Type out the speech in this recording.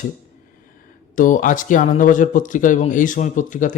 তো আজকে আনন্দবাজার পত্রিকা এবং এই সময় পত্রিকা।